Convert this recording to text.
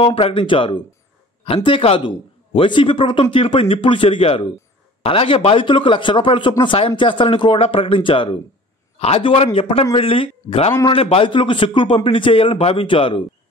ప్రకటించారు. అంతేకాదు, వైసీపీ ప్రభుత్వం తీరుపై నిప్పులు చెరిగారు. అలాగే బాధితులకు ₹1,00,000 చొప్పున సాయం చేస్తారని కూడా ప్రకటించారు. ఆదివారం ఇప్పటం వెళ్లి గ్రామంలోని బాధితులకు చెక్కులు పంపిణీ చేయాలని భావించారు.